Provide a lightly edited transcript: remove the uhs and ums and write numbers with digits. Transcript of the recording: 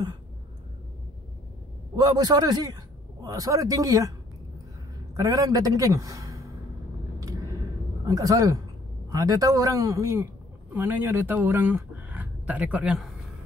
Wah, bersuara sih. Wah, suara tinggi lah. Kadang-kadang dia tengking. Angkat suara. Ha, dia tahu orang ni, maknanya dia tahu orang tak rekod kan.